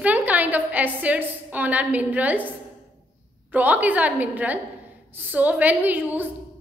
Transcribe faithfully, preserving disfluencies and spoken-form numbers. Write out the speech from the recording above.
Different kind of acids on our minerals. Rock is our mineral. So when we use